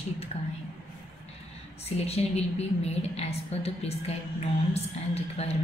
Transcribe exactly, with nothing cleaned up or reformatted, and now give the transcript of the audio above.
इतका आहे. Selection will be made as per the prescribed norms and requirement.